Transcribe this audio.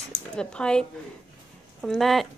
The pipe from that.